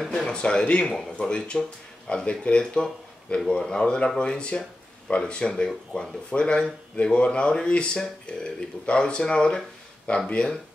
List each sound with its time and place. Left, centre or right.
0.3 s speech: centre